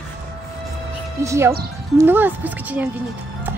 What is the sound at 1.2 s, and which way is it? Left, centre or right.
A woman's voice, centre.